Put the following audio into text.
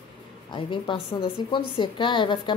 Aí vem passando assim, quando secar, vai ficar